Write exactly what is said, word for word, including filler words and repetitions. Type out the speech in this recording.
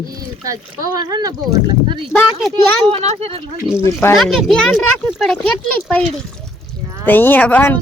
પવન હે ને બહુ એટલે ખરી. બાકી ધ્યાન પવન આવશે ને એટલે બીજી પાડી. બાકી ધ્યાન રાખવી પડે કેટલી પડી. તો અહીંયા બાન.